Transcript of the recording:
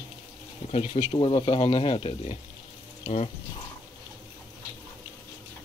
Du kanske förstår varför han är här, Teddy. Ja.